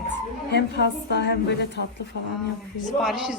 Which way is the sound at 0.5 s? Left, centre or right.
Left.